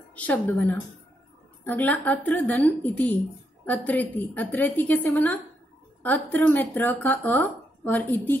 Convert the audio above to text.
शब्द बना। अगला अत्र धन इति, अत्रेति। अत्रेति कैसे बना? अत्र में त्र का अ और इति।